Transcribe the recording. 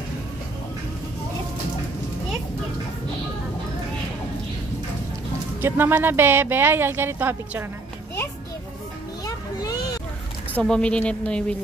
This gives me a plane. Cute naman na bebe. Ay, ganito ha, picture natin. This gives me a plane. Gusto bumili nito ni William.